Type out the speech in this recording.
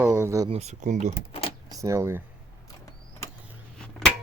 За одну секунду сняли.